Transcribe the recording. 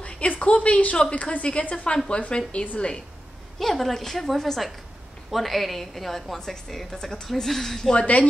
It's cool being short because you get to find boyfriend easily. Yeah, but like if your boyfriend's like 180 and you're like 160, that's like a 20 centimeter. Well, then.